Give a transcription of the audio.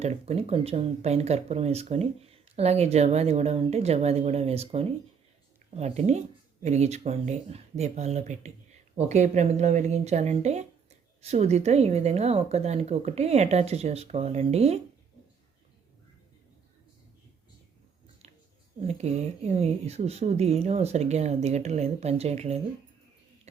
తడుపుకొని కొంచెం పైన కర్పూరం వేసుకొని, అలాగే జవ్వాది కూడా ఉంటే జవ్వాది కూడా వేసుకొని వాటిని వెలిగించుకోండి దీపాల్లో పెట్టి. ఒకే ప్రమిదలో వెలిగించాలంటే సూదితో ఈ విధంగా ఒకదానికి ఒకటి అటాచ్ చేసుకోవాలండి. మనకి సూదిలో సరిగ్గా దిగటం లేదు, పనిచేయట్లేదు.